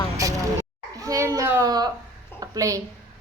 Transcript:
Hello, apply.